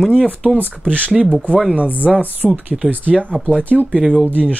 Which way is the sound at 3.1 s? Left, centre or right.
Centre.